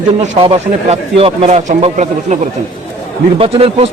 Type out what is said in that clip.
জন্য সব আসনে প্রার্থীও আপনারা সম্ভাব্য প্রার্থী ঘোষণা করেছেন। নির্বাচনের।